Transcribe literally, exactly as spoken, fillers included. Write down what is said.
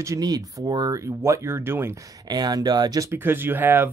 You need for what you're doing. And uh, just because you have